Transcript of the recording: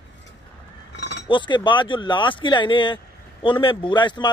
उसके बाद जो लास्ट की लाइनें हैं उनमें बूरा इस्तेमाल।